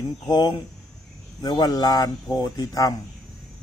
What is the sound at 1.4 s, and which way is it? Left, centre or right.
Speech, left.